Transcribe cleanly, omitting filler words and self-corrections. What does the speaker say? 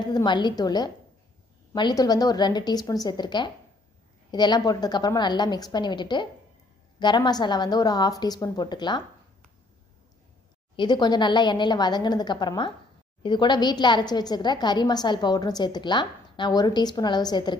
அடுத்தது மல்லித்தூள். மல்லித்தூள் வந்து ஒரு 2 டீஸ்பூன் சேர்த்துருக்கேன். இதெல்லாம் போட்டதுக்கப்புறமா நல்லா மிக்ஸ் பண்ணி விட்டுட்டு கரம் மசாலா வந்து ஒரு 1/2 டீஸ்பூன் போட்டுக்கலாம். இது கொஞ்சம் நல்லா எண்ணெயில் வதங்கினதுக்கப்புறமா இது கூட வீட்டில் அரைச்சி வச்சுருக்கிற கறி மசால் பவுடரும் சேர்த்துக்கலாம். நான் 1 டீஸ்பூன் அளவு சேர்த்துருக்கேன்.